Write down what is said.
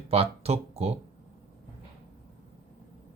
পার্থক্য।